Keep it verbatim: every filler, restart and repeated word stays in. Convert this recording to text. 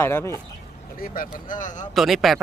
นะพี่ ตัวนี้แปดพันห้าครับ ตัวนี้แปด